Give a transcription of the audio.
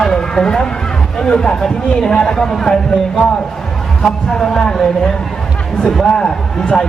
เลยผมครับได้มีโอกาสมาที่นี่นะฮะแล้วก็เป็นแฟนเพลงก็ คับคั่งมากๆเลยนะฮะรู้สึกว่าดีใจ